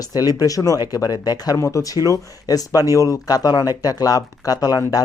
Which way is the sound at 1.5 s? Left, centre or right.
Left.